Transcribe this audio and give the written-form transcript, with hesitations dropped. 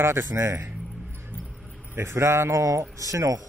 からですね、富良野市の